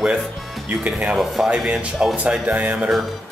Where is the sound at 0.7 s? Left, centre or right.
Centre.